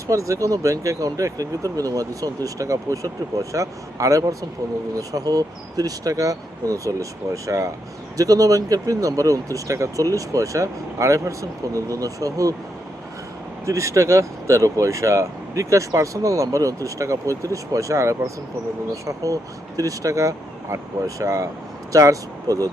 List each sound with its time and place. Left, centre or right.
0.1 s speech: right
13.7 s speech: right